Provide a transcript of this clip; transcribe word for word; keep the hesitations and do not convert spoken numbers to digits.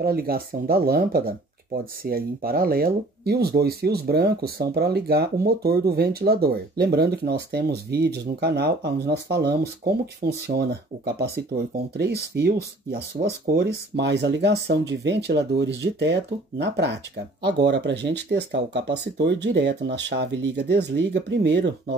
Para a ligação da lâmpada, que pode ser aí em paralelo, e os dois fios brancos são para ligar o motor do ventilador. Lembrando que nós temos vídeos no canal onde nós falamos como que funciona o capacitor com três fios e as suas cores, mais a ligação de ventiladores de teto na prática. Agora, para a gente testar o capacitor direto na chave liga-desliga, primeiro nós